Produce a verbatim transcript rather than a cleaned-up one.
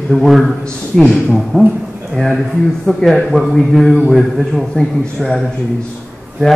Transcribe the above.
The word STEAM. Mm-hmm. And if you look at what we do with visual thinking strategies, that